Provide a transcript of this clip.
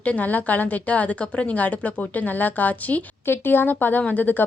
நல்லா கலந்துட்டு அதுக்கப்புறம் நீங்கள் அடுப்பில் போட்டு நல்லா காய்ச்சி கெட்டியான பதம் வந்ததுக்கு.